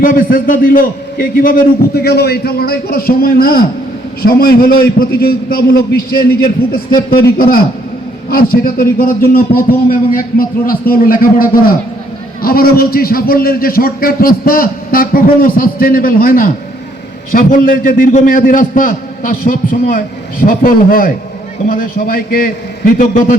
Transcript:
কিভাবে সেজদা দিল, কে কিভাবে রুকুতে গেল, এটা লড়াই করার সময় না। সময় হলো এই প্রতিযোগিতামূলক বিশ্বে নিজের ফুট স্টেপ তৈরি করা। আর সেটা তৈরি করার জন্য প্রথম এবং একমাত্র রাস্তা হলো লেখাপড়া করা। আবারও বলছি, সাফল্যের যে শর্টকাট রাস্তা তা কখনো সাস্টেনেবল হয় না। সাফল্যের যে দীর্ঘমেয়াদী রাস্তা তা সব সময় সফল হয়। তোমাদের সবাইকে কৃতজ্ঞতা।